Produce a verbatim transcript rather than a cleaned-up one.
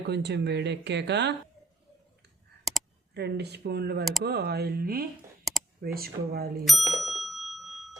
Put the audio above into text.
కొంచెం వేడెక్కాక రెండు స్పూన్ల వరకు ఆయిల్ని వేసుకోవాలి.